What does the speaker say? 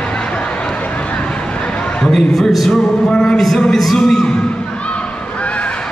Okay, first row para kay Mr. Mitsui.